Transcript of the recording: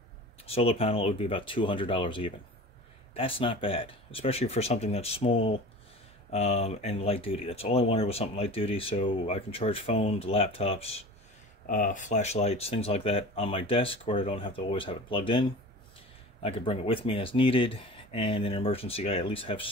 solar panel, it would be about $200 even. That's not bad, especially for something that's small and light duty. That's all I wanted was something light duty so I can charge phones, laptops, flashlights, things like that on my desk where I don't have to always have it plugged in. I could bring it with me as needed, and in an emergency, I at least have